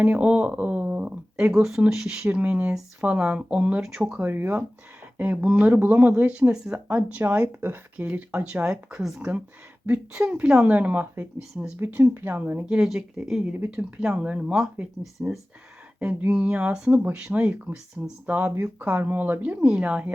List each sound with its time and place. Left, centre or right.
0.0 s speech: centre
4.2 s speech: right
7.4 s speech: right
7.9 s speech: centre
8.6 s speech: centre
10.7 s speech: right
12.6 s speech: centre
15.2 s speech: right